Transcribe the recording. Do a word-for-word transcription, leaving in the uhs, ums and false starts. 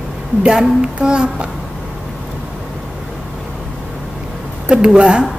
dan kelapa. Kedua,